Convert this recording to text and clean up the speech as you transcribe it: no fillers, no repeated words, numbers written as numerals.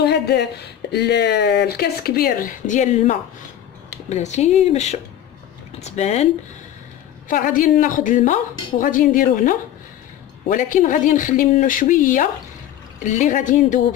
هاد الكاس كبير ديال الماء بلاتي باش تبان. فغادي ناخذ الماء وغادي نديرو هنا، ولكن غادي نخلي منه شوية اللي غادي ندوب.